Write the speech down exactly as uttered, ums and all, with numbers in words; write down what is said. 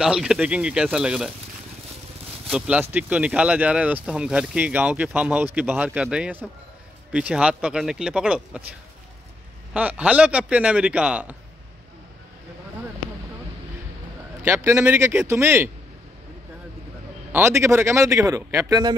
डाल के देखेंगे कैसा लग रहा है। तो प्लास्टिक को निकाला जा रहा है दोस्तों, हम घर की गांव के फार्म हाउस के बाहर कर रहे हैं ये सब। पीछे हाथ पकड़ने के लिए पकड़ो। अच्छा हाँ, hello captain America, captain America কে তুমি? আমার দিকে ফেরো, ক্যামেরার দিকে ফেরো। ক্যাপ্টেন।